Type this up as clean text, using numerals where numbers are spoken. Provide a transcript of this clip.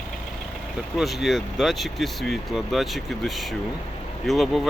Також є датчики світла, датчики дощу і лобове.